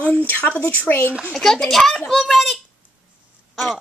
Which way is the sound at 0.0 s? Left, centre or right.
Left.